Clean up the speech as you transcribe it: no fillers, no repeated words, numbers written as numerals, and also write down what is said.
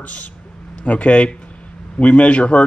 Okay, we measure hertz.